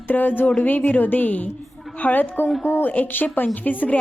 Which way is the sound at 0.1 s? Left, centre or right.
Left.